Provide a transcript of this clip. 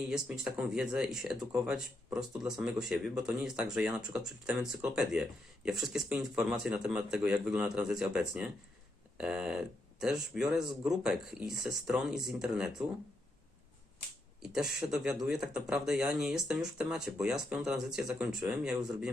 Jest mieć taką wiedzę i się edukować po prostu dla samego siebie, bo to nie jest tak, że ja na przykład przeczytałem encyklopedię. Ja wszystkie swoje informacje na temat tego, jak wygląda tranzycja obecnie, też biorę z grupek i ze stron, i z internetu. I też się dowiaduję, tak naprawdę ja nie jestem już w temacie, bo ja swoją tranzycję zakończyłem, ja już zrobiłem.